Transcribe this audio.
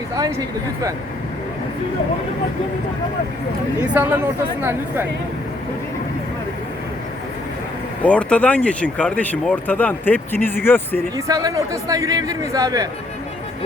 Aynı şekilde lütfen. İnsanların ortasından lütfen. Ortadan geçin kardeşim, ortadan tepkinizi gösterin. İnsanların ortasından yürüyebilir miyiz abi?